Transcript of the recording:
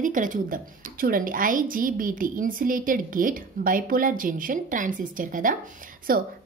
ఇక్కడ చూద్దాం. చూడండి, IGBT insulated gate bipolar junction transistor కదా. సో